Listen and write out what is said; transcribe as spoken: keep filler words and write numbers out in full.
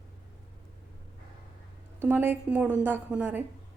तुम्हाला एक मोडून दाखवणार आहे.